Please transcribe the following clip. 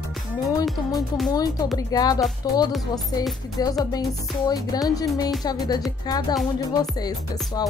Muito, muito, muito obrigado a todos vocês. Que Deus abençoe grandemente a vida de cada um de vocês, pessoal.